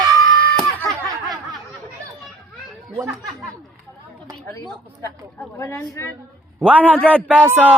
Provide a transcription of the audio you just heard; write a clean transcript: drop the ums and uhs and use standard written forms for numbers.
100 pesos.